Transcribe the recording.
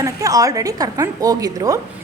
Already ಕರ್ಕೊಂಡು ಹೋಗಿದ್ರು.